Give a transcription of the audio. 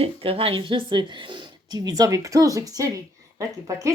Kochani, wszyscy ci widzowie, którzy chcieli taki pakiet.